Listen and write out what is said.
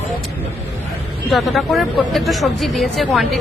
যতটা করে প্রত্যেকটা সবজি দিয়েছে কোয়ান্টিটি।